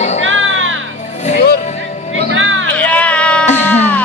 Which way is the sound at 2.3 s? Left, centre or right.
Right.